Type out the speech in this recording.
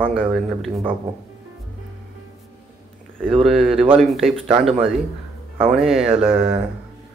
வாங்க என்ன எப்படின்னு பார்ப்போம். இது ஒரு revolving type stand மாதிரி. அவனே அதில்.